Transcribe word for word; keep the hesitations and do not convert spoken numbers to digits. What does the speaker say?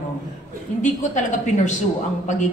Hindi ko talaga pinursue ang pagiging